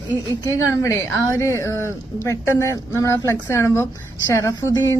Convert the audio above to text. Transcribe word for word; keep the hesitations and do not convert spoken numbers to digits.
ഇക്കയെ കാണുമ്പോഴേ ആ ഒരു ഏഹ്, പെട്ടെന്ന് നമ്മൾ ആ ഫ്ലെക്സ് കാണുമ്പോ ഷറഫുദ്ദീൻ.